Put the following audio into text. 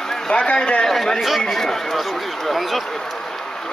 باقاعدہ منی پیری کا۔ منظور۔